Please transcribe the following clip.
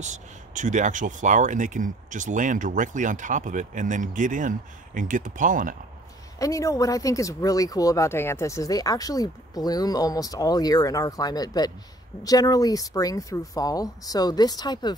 To the actual flower, and they can just land directly on top of it and then get in and get the pollen out. And you know what I think is really cool about Dianthus is they actually bloom almost all year in our climate, but generally spring through fall. So this type of